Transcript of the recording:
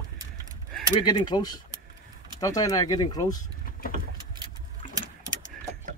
We're getting close. Tautai and I are getting close.